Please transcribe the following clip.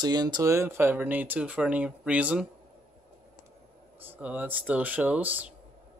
Into it if I ever need to for any reason. So that still shows.